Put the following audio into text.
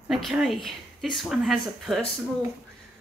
Okay, this one has a personal